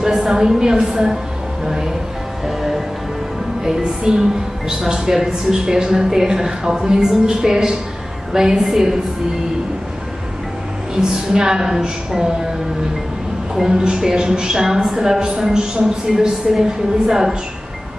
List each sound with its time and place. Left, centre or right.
0.0 s a woman's voice: centre
2.4 s music: centre
3.6 s a woman's voice: centre
11.0 s a woman's voice: centre
13.6 s a woman's voice: centre